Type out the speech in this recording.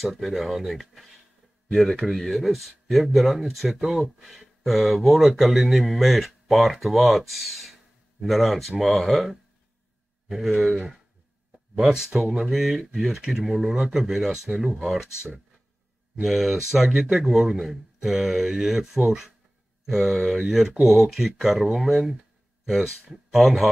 Ստերը հանենք երկրի երես եւ դրանից հետո, որը կլինի մեր պարտված նրանց մահը, բաց թողնվի երկիր մոլորակը վերացնելու հարցը։ Սա գիտեք որն է, երբ որ երկու հոգի կռվում են,